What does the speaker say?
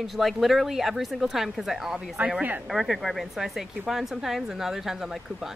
Like literally every single time, because I obviously I work at Gorman, so I say coupon sometimes, and other times I'm like coupon.